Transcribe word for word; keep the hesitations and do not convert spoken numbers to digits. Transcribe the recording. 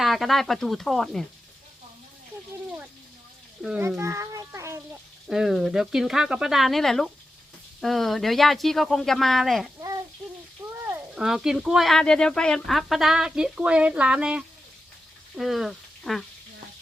าก็ได้ปลาทูทอดเนี่ย กินหมด อืม แล้วก็ให้ไปเนี่ย เออ เดี๋ยวกินข้าวกับป้าดานี่แหละลูก เออ เดี๋ยวย่าชีก็คงจะมาแหละ เออกินกล้วย อ๋อกินกล้วยอ่ะเดี๋ยวเดี๋ยวไปอ่ะป้าดากินกล้วยให้หลานแน่เออ อ่ะ